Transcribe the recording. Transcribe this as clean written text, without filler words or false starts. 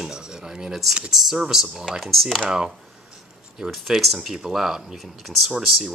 Of it. I mean, it's serviceable, and I can see how it would fake some people out, and you can sort of see.